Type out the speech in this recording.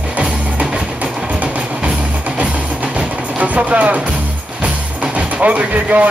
So sometimes I get going.